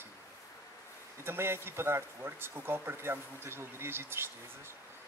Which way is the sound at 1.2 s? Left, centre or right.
Right.